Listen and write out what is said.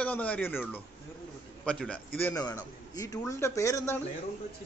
ആകാവുന്ന കാര്യമല്ലേ ഉള്ളൂ. പറ്റൂല, ഇത് തന്നെ വേണം. ഈ ടൂളിന്റെ പേരെന്താണ്?